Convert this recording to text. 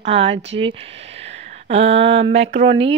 आज मैक्रोनी।